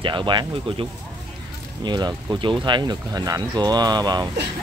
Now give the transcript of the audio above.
Chợ bán với cô chú. Như là cô chú thấy được cái hình ảnh của bà.